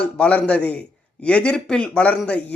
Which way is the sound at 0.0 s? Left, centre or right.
Centre.